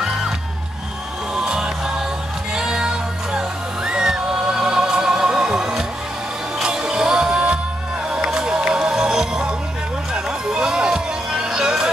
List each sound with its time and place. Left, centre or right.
0.0 s music: centre
1.3 s music: centre